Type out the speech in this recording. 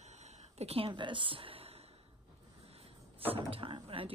the canvas sometime when I do.